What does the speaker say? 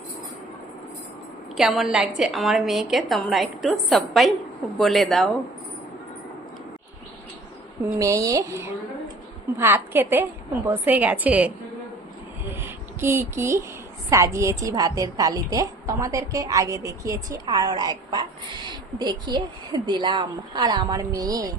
কেমন লাগছে আমার মেয়েকে তোমরা একটু সবাই বলে দাও। মেয়ে ভাত খেতে বসে গেছে। কি কি সাজিয়েছি ভাতের থালিতে তোমাদেরকে আগে দেখিয়েছি, আর একবার দেখিয়ে দিলাম। আর আমার মেয়ে।